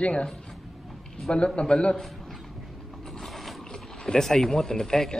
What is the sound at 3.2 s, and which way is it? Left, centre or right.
Mechanisms, centre.